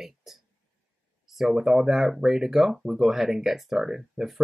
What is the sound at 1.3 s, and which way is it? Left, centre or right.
Speech, centre.